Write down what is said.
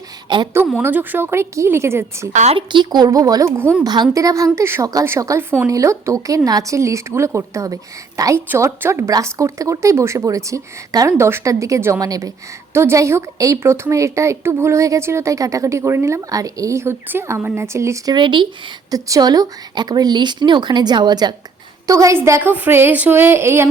এত মনোযোগ সহকারে কি লিখে যাচ্ছি। আর কি করব বলো, ঘুম ভাঙতে না ভাঙতে সকাল সকাল ফোন এলো, তোকে নাচের লিস্টগুলো করতে হবে। তাই চট চট ব্রাশ করতে করতেই বসে পড়েছি, কারণ 10টার দিকে জমা নেবে। তো যাই হোক, এই প্রথমে এটা একটু ভুল হয়ে গেছিলো, তাই কাটাকাটি করে নিলাম। আর এই হচ্ছে আমার নাচের লিস্ট রেডি। তো চলো একেবারে লিস্ট নিয়ে ওখানে যাওয়া যাক। তো গাইস দেখো, ফ্রেশ হয়ে এই আমি।